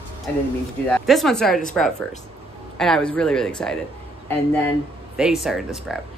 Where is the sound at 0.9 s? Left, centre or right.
Centre.